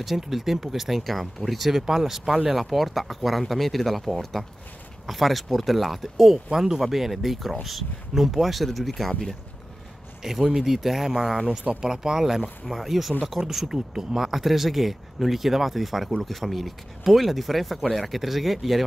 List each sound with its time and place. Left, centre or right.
0.0 s speech: centre
10.2 s speech: centre
12.6 s speech: centre